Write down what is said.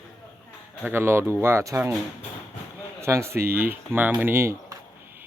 แล้วก็รอดูว่าช่างสีมามื้อนี้